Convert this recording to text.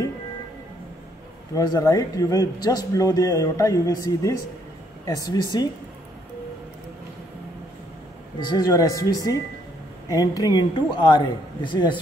Towards the right, you will just below the aorta, you will see this SVC. This is your SVC entering into RA. This is